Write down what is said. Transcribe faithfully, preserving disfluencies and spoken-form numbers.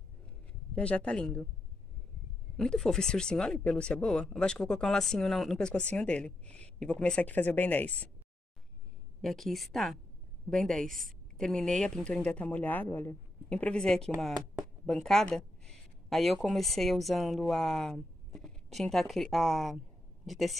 Já já tá lindo. Muito fofo esse ursinho, olha que pelúcia boa. Eu acho que vou colocar um lacinho no, no pescocinho dele. E vou começar aqui a fazer o Ben dez. E aqui está o Ben dez. Terminei, a pintura ainda tá molhada, olha. Improvisei aqui uma bancada. Aí eu comecei usando a tinta a de tecido.